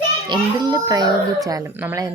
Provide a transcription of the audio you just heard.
എന്തിൽ പ്രയോഗിച്ചാലും നമ്മൾ.